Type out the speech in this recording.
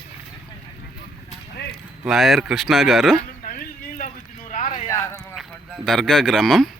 Lawyer Krishna గారు, దర్గా గ్రామం.